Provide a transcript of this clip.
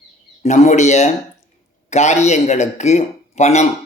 நம்முடைய காரியங்களுக்கு பணம்.